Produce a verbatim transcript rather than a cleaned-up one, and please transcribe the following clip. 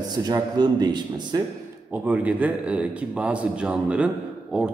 Sıcaklığın değişmesi o bölgedeki bazı canlıların